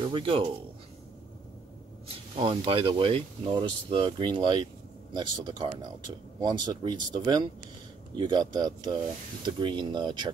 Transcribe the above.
Here we go. Oh, and by the way, notice the green light next to the car now too. Once it reads the VIN, you got that the green check.